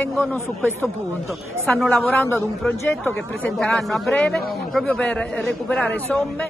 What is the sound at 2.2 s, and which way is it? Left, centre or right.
Speech, left.